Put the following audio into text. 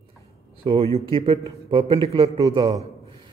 So you keep it perpendicular to the